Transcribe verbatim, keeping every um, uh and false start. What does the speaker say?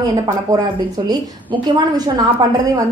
என்ன பண்ண போறேன் அப்படின்னு சொல்லி. முக்கியமான விஷயம் நான் பண்றதே வந்து.